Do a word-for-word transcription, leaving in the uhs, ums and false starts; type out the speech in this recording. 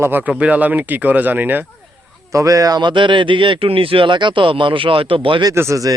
আল্লাহ পাক রব্বিল আলামিন কি করে জানি না। তবে আমাদের এদিকে একটু নিচু এলাকা তো, মানুষ হয়তো ভয় পাইতেছে যে।